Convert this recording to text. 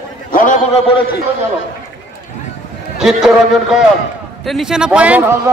ধন্যবাদ বলেছি। চিত্তরঞ্জন কয়াল। নিশানা পয়েন্ট।